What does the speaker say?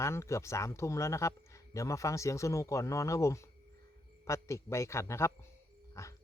มาณเกือบ3 ทุ่มแล้วนะครับ เดี๋ยวมาฟังเสียงสนูก่อนนอนครับผม พลาสติกใบขัดนะครับ อ่ะ